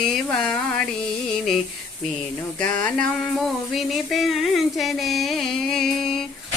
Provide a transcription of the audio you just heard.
వాడినే వేణుగానమ్ము వినిపించనే.